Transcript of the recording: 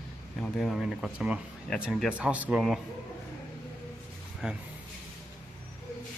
Iade namen nikatjamo. Ia chin guest house-gipa mo.